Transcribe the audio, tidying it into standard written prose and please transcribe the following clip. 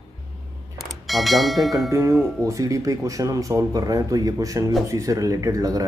आप जानते हैं कंटिन्यू OCD पे क्वेश्चन हम सॉल्व कर रहे हैं, तो ये क्वेश्चन भी उसी से रिलेटेड लग रहा है।